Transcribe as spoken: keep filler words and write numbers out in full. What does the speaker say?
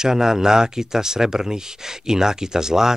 Nakita srebrnih i nakita zlatnih.